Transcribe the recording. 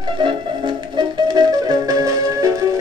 (no speech)